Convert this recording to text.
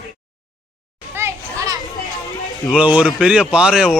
இவ்வளோ ஒரு பெரிய பாறையை.